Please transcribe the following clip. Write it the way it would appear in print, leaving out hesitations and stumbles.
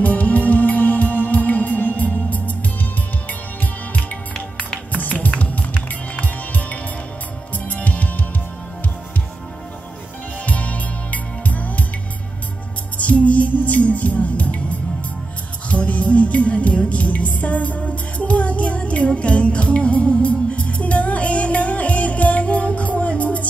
无。谢谢。情意这条路，予你行著轻松，我行著艰苦，哪会仝款？